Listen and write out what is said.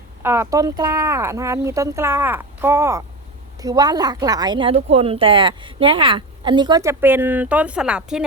ต้นกล้านะคะมีต้นกล้าก็ ถือว่าหลากหลายนะทุกคนแต่เนี่ยค่ะ อันนี้ก็จะเป็นต้นสลัดที่